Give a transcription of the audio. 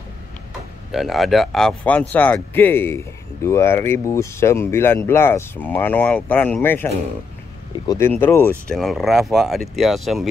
Dan ada Avanza G 2019 manual transmission. Ikutin terus channel Rafa Aditya.